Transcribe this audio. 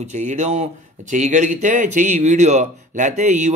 చేయగలిగితే చెయ్యి వీడియో, లేకపోతే ఈ.